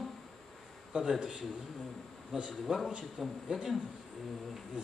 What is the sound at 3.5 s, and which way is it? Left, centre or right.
Speech, centre.